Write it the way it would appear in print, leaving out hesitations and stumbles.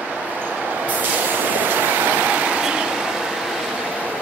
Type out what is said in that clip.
(no speech)